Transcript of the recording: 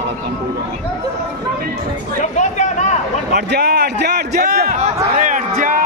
हट जा हट जा हट जा, अरे हट जा।